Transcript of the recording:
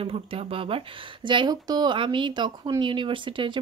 ভর্তি হবো আবার। যাই হোক, তো আমি তখন ইউনিভার্সিটির যে